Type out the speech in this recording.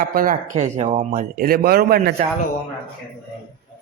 આપણે રાખીએ છીએ ઓમ જ, એટલે બરોબર ને? ચાલો, ઓમ રાખીએ.